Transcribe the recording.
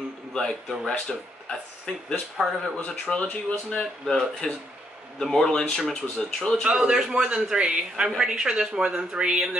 Like the rest of, I think this part of it was a trilogy, wasn't it? The Mortal Instruments was a trilogy? Oh, there's more than three. Okay. I'm pretty sure there's more than three, and